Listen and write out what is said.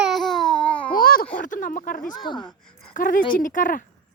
పోదు, కొడుతుంది అమ్మ. కర్ర తీసుకొని, కర్ర తెచ్చింది కర్ర.